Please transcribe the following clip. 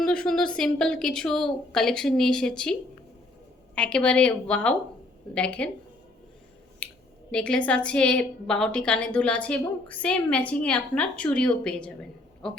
সুন্দর সুন্দর সিম্পল কিছু কালেকশন নিয়ে এসেছি, একেবারে ওয়াও। দেখেন নেকলেস আছে, বাউটি কানের দুল আছে এবং সেম ম্যাচিংয়ে আপনার চুড়িও পেয়ে যাবেন। ওকে।